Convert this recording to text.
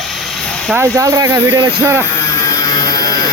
చాలు చాలు రాగా వీడియోలు వచ్చినారా.